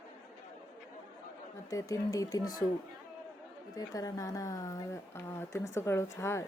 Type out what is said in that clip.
ಮತ್ತು ತಿಂಡಿ ತಿನಿಸು, ಇದೇ ಥರ ನಾನಾ ತಿನಿಸುಗಳು ಸಹ.